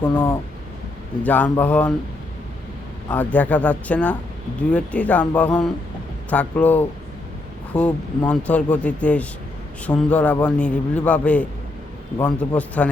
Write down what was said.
কোনো যানবাহন আর দেখা যাচ্ছে না। দু একটি যানবাহন থাকলেও খুব মন্থর গতিতে সুন্দর এবং নিরিবিলিভাবে গন্তব্যস্থানে।